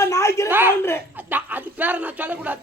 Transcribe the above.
நாய்க்கிற கவுண்டரு. அது பேரை நான் சொல்லக்கூடாது.